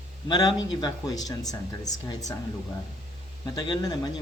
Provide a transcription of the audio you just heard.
Maraming evacuation centers kahit saang lugar. Matagal na naman yung